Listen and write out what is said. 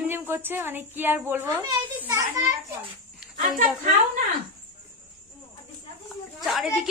ঝিমঝিম করছে, মানে কি আর বলবো। আচ্ছা খাও না। চারিদিকে।